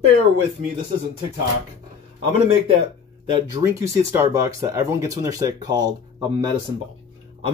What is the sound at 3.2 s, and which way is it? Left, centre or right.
Speech, centre.